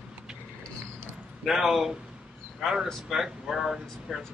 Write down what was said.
Now, out of respect, where are his parents?